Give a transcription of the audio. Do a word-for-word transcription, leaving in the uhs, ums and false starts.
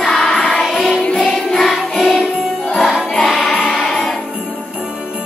Lying with nothing but bad.